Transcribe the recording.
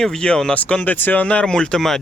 Є у нас кондиціонер, мультимедіа.